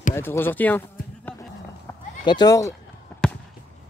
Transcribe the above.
T'es trop sorti, hein. 14.